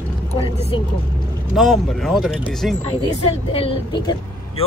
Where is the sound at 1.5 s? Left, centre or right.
Centre.